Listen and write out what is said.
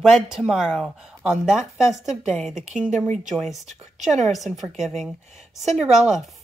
Wed tomorrow. On that festive day, the kingdom rejoiced, generous and forgiving. Cinderella.